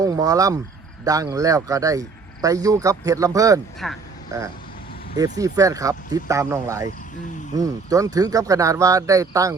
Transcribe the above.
งหมอลำดังแล้วก็ได้ไปอยู่กับเพชรลำเพลิน ค่ะ FC แฟนคลับติดตามน้องหลาย อืม จนถึงกับขนาดว่าได้ตั้ง